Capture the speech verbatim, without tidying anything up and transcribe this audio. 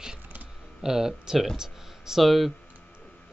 uh, to it. So.